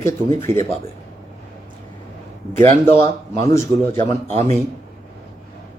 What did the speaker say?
তুমি ফিরে পাবে। জ্ঞান দেওয়া মানুষগুলো, যেমন আমি।